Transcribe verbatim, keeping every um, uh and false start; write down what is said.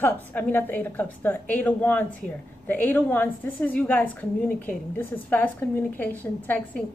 Cups. I mean, not the Eight of Cups, the Eight of Wands here. The Eight of Wands, this is you guys communicating. This is fast communication, texting,